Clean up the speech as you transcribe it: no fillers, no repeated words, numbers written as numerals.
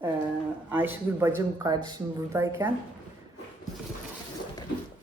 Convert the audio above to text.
Ayşegül bacım, kardeşim buradayken.